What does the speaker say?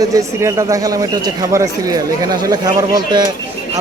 যে সিরিয়ালটা দেখালাম এটা হচ্ছে খাবারের সিরিয়াল। এখানে আসলে খাবার বলতে